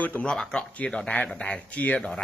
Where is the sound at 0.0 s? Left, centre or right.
Left.